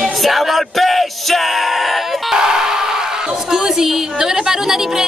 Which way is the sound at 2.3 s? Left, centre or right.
Centre.